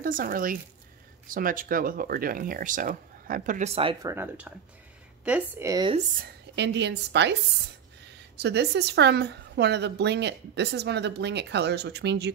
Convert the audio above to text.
It doesn't really so much go with what we're doing here, so I put it aside for another time. This is Indian Spice. So this is from one of the Bling It, this is one of the Bling It colors, which means you